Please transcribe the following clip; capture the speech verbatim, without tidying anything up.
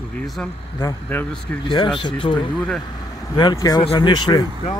Turizam, Da. Beogradske registracije isto Jeste, to jure. Velike, evo ga Nišlije. Kao